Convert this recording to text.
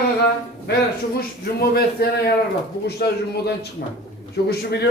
Kaka. Ver şu kuş jumbo besleyene yarar bak. Bu kuşlar jumbodan çıkma. Şu kuşu biliyor.